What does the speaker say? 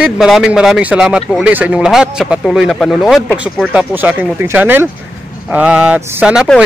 Maraming maraming salamat po uli sa inyong lahat sa patuloy na panonood, pagsuporta po sa aking munting channel. At sana po